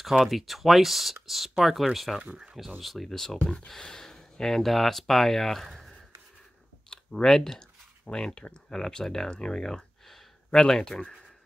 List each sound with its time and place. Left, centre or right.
0.0 s speech: centre
4.6 s speech: centre
6.9 s clicking: left
7.2 s speech: centre